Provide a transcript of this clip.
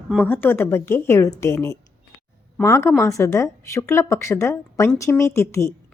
ಮಹತ್ವದ ಬಗ್ಗೆ ಹೇಳುತ್ತೇನೆ. ಮಾಘ ಮಾಸದ ಶುಕ್ಲ ಪಕ್ಷದ ಪಂಚಮಿ ತಿಥಿ.